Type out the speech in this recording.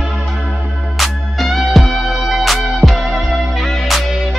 (no speech)